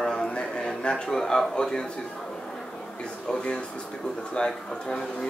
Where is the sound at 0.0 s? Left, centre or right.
Centre.